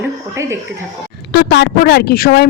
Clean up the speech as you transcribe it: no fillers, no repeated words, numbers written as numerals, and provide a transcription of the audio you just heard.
ওটাই দেখতে থাকো। তো তারপর আর কি সবাই।